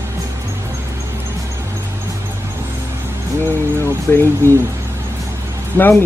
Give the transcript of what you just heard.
Oh, baby. Smell me.